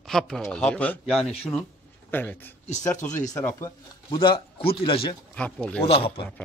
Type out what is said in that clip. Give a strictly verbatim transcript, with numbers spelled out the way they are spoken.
Hapı oluyor. Hapı yani şunun. Evet. İster tozu ister hapı. Bu da kurt ilacı. Hap oluyor. O da hapı.